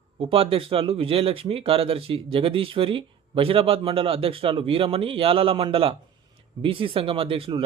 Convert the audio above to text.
ఉపాధ్యక్షురాలు విజయలక్ష్మి, కార్యదర్శి జగదీశ్వరి, బషీరాబాద్ మండల అధ్యక్షురాలు వీరమణి, యాలాల మండల బీసీ సంఘం అధ్యక్షులు.